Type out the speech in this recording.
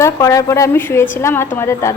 করার পরে আমি শুয়েছিলাম, আর তোমাদের দাদা।